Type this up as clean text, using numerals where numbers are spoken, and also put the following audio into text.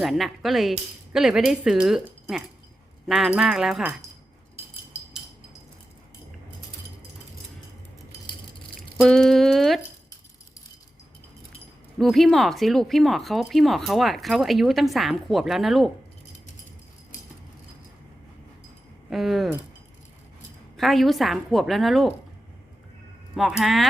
อนน่ะ ก็เลยไม่ได้ซื้อเนี่ย นานมากแล้วค่ะ ปื๊ด ดูพี่หมอกสิลูกพี่หมอกเขาอ่ะเขาอายุตั้ง3 ขวบแล้วนะลูก เออเขาอายุ3 ขวบแล้วนะลูก หมอกฮะ